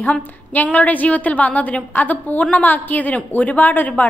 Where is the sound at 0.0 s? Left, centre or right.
Left.